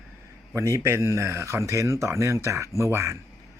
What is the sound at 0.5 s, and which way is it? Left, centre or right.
Speech, right.